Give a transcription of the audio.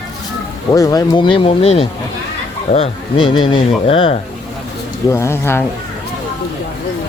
โอ้ย ไว้มุมนี้ มุมนี้นี่ เออ นี่ นี่ นี่ นี่ เออ อยู่ห่างๆ